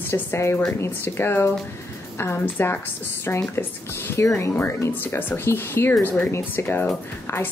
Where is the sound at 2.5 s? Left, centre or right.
Left.